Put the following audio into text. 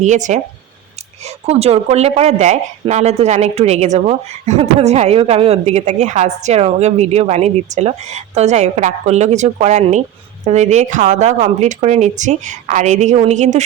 দিয়েছে। খুব জোর করলে পরে দেয়, নাহলে তো জানে একটু রেগে যাবো। তো যাই হোক, আমি ওর দিকে তাকিয়ে হাসছি আর আমাকে ভিডিও বানিয়ে দিচ্ছিলো। তো যাই হোক, রাগ করলেও কিছু করার নেই। তো এদিকে খাওয়া দাওয়া কমপ্লিট করে নিচ্ছি। আর এদিকে উনি কিন্তু